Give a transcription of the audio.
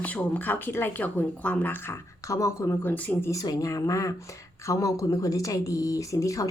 ชมเขาคิดอะไรเกี่ยวกับคุณความรักค่ะ เขามองคุณเป็นคนสิ่งที่สวยงามมาก เขามองคุณเป็นคนที่ใจดี สิ่งที่เขา